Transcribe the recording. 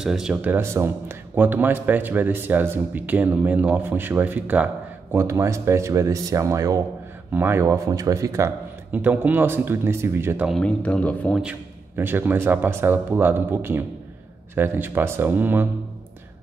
Processo de alteração. Quanto mais perto tiver desse Azinho pequeno, menor a fonte vai ficar. Quanto mais perto tiver desse A maior, maior a fonte vai ficar. Então, como nosso intuito nesse vídeo é estar aumentando a fonte, então a gente vai começar a passar ela para o lado um pouquinho, certo? A gente passa uma,